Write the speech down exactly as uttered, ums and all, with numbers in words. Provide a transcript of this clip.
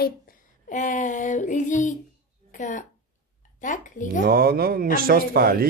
E, Liga, tak? Liga? No, no, mistrzostwa.